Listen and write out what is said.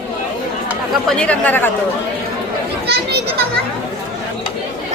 काका पनीर अंगारा खातो. मित्रांनो, इथे बघा.